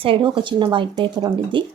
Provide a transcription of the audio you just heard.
Side ఒక చిన్న white paper ఉండిద్ది.